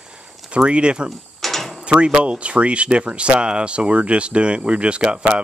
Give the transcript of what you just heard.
Three bolts for each different size, so we've just got 5.